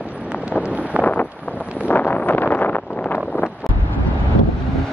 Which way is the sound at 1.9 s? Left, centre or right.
Left.